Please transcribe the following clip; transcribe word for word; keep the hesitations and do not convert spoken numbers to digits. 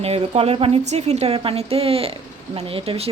কলের পানির চেয়ে ফিল্টারের পানিতে মানে এটা বেশি।